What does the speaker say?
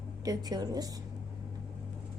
Döküyoruz.